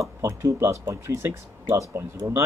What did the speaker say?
0.2 plus 0.36 plus 0.09.